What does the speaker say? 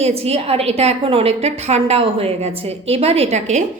নিয়েছি, আর এটা এখন অনেকটা ঠান্ডাও হয়ে গেছে। এবার এটাকে